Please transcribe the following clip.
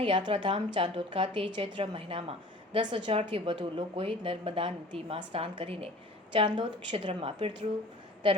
યાત્રાધામ ચાંદોદ ખાતે ચૈત્ર મહિનામાં 10,000થી વધુ લોકોએ નર્મદા નદીમાં સ્નાન કરીને ચાંદોદ ક્ષેત્રમાં પિતૃ.